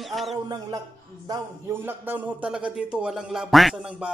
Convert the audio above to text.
Araw ng lockdown. Yung lockdown ho talaga dito, walang labasan ng bahay.